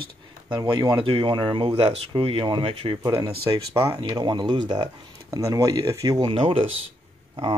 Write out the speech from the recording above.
Then what you want to do, you want to remove that screw. You want to make sure you put it in a safe spot, and you don't want to lose that. And then if you will notice,